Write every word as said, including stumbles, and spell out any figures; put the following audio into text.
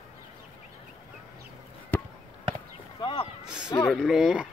Míralo.